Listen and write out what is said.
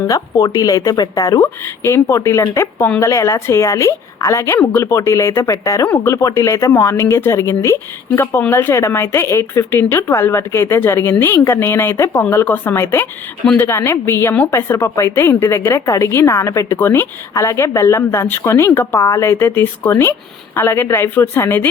పోటీలు అయితే పెట్టారు. ఏం పోటీలు అంటే పొంగల్ ఎలా చేయాలి, అలాగే ముగ్గుల పోటీలు అయితే పెట్టారు. ముగ్గుల పోటీలు అయితే మార్నింగే జరిగింది. ఇంకా పొంగల్ చేయడం అయితే 8:15 to 12 వరకు అయితే జరిగింది. ఇంకా నేనైతే పొంగల్ కోసం అయితే ముందుగానే బియ్యము, పెసరపప్పు అయితే ఇంటి దగ్గరే కడిగి నానబెట్టుకొని, అలాగే బెల్లం దంచుకొని, ఇంకా పాలు అయితే తీసుకొని, అలాగే డ్రై ఫ్రూట్స్ అనేది.